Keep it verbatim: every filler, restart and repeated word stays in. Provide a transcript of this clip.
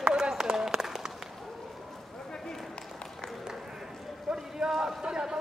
一人いるよ、一人頭。